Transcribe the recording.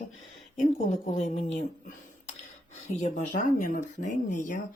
Інколи, коли мені є бажання, натхнення, я